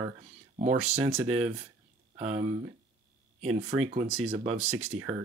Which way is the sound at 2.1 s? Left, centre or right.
Right.